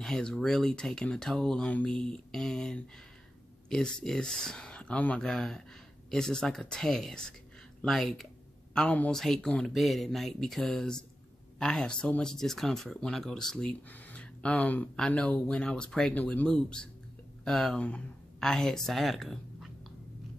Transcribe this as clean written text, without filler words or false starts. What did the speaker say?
Has really taken a toll on me, and it's oh my God, it's just like a task. Like, I almost hate going to bed at night because I have so much discomfort when I go to sleep. I know when I was pregnant with Moops, I had sciatica.